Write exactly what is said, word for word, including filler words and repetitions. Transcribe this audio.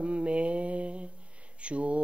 Me.